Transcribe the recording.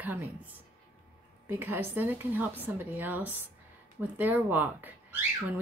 Because then it can help somebody else with their walk. When